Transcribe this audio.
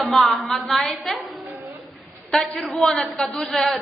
Магма, знаєте? Та червона така дуже.